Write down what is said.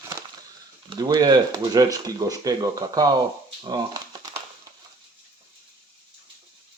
Dwie łyżeczki gorzkiego kakao. O.